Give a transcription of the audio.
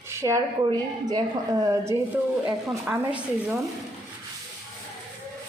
Share করি যে এখন যেহেতু এখন আমের সিজন।